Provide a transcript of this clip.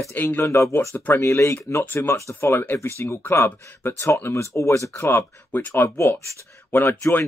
England, I watched the Premier League, not too much to follow every single club, but Tottenham was always a club which I watched. When I joined